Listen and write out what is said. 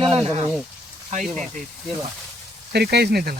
हा, इथे, इथे, इथे. तरी काहीच नाही त्याला.